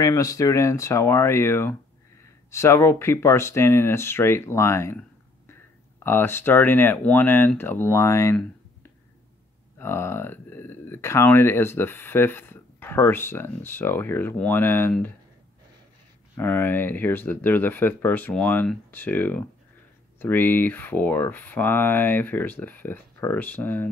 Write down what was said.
Rhema students, how are you? Several people are standing in a straight line. Starting at one end of line, counted as the fifth person. So here's one end. All right, they're the fifth person. 1, 2, 3, 4, 5. Here's the fifth person.